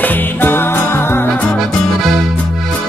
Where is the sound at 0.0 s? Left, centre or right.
Left.